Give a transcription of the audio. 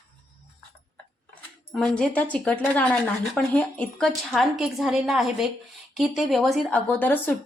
म्हणजे त्या चिकटल्या जाणार नाही. पण हे इतकं छान केक झालेलं आहे बेक की ते व्यवस्थित अगोदरच सुट.